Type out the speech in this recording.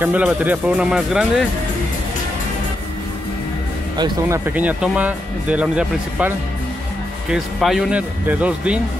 Cambió la batería por una más grande. Ahí está una pequeña toma de la unidad principal, que es Pioneer de 2 DIN.